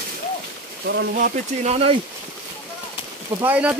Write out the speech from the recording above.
Para lumapit si nanay. Ipapain natin.